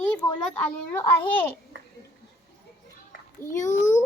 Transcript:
बोलत आलेलो आहे. यू.